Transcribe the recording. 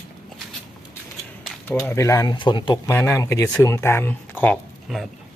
เพราะว่าเวลาฝนตกมาน้ำก็จะซึมตามขอบนะครับ